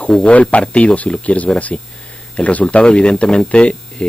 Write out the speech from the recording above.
Jugó el partido, si lo quieres ver así. El resultado, evidentemente,